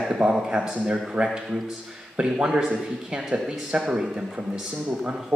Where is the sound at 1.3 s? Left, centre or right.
Centre.